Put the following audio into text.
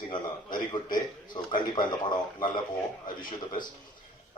Very good day. So கண்டிப்பாக இந்த படம் நல்லா போகும். I wish you the best.